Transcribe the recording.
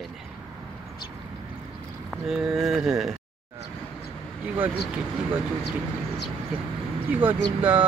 찍어줄게, 찍어줄게, 찍어줄게, 찍어준다.